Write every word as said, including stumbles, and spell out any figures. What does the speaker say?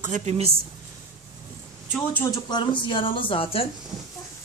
Hepimiz. Çoğu çocuklarımız yaralı zaten.